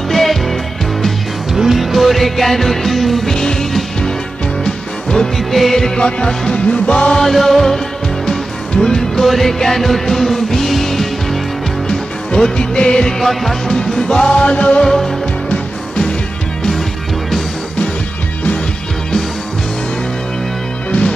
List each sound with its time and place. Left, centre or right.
0.1 s music: centre
1.5 s music: centre
5.1 s music: centre
7.1 s music: centre
12.5 s music: centre
13.2 s music: centre
13.7 s music: centre
14.3 s music: left
14.8 s music: centre